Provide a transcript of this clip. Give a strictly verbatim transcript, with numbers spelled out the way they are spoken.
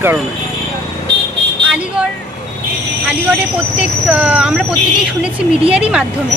কারণে? আলিগড় আলিগড়ে প্রত্যেক আমরা প্রত্যেকেই শুনেছি মিডিয়ারই মাধ্যমে।